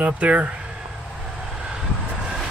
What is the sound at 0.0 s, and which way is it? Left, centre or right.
Speech, right.